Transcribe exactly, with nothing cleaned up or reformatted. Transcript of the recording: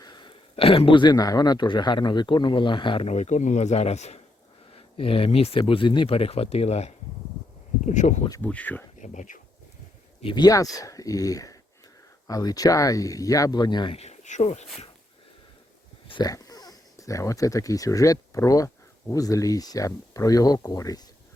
Бузина, вона теж гарно виконувала, гарно виконувала зараз. Е, Місце бузини перехватила. Тут що хоч, будь-що, я бачу. І в'яз, і алича, і яблуня, і що, що. Все. Все. Оце такий сюжет про узлісся, про його користь.